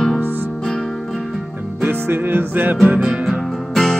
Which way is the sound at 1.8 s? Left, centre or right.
Right.